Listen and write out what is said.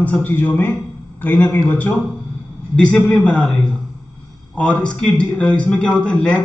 सब चीज़ों में कहीं ना कहीं बच्चों डिसिप्लिन बना रहेगा। और इसमें क्या होता है, लैक।